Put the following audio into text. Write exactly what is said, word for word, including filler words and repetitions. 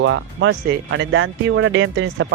મળશે અને દાંતીવાડા ડેમ તેની સપાટી.